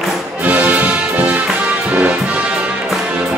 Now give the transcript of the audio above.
(no speech)